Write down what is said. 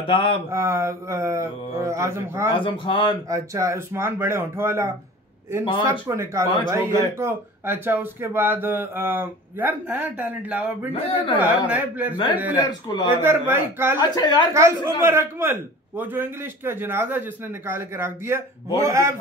शादाब, आजम खान, अच्छा उस्मान बड़े होंठों वाला, इन सबको निकालो भाई इनको। अच्छा उसके बाद यार नया टैलेंट लाओ, नए प्लेयर्स को लाओ इधर भाई। कल अच्छा यार, कल उमर अकमल, वो जो इंग्लिश का जनाजा जिसने निकाल के रख दिया, वो।